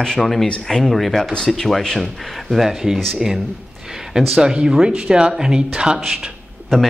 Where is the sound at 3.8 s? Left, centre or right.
Centre.